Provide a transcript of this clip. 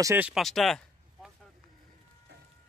শেষ 5টা।